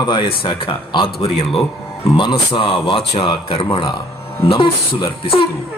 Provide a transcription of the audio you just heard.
దేవాదాయ శాఖ ఆధ్వర్యంలో మనసా వాచా కర్మణ నమస్సులర్పిస్తూ.